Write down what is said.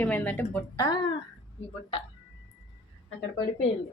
ఏమైందంటే ఈ బుట్ట అక్కడ పడిపోయింది.